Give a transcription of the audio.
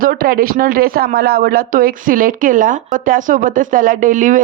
जो traditional dress आम्हाला आवडला तो एक सिलेक्ट केला व त्यासोबतच त्याला डेली.